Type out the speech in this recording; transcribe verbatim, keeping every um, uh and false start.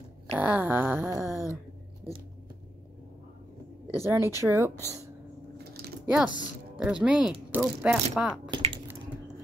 Uh, is, is there any troops? Yes, there's me. Boop, bap, bop.